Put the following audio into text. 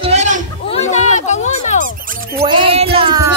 Eran? Uno con uno. ¡Vuela!